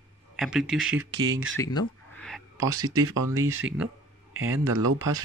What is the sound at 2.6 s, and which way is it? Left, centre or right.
Speech, centre.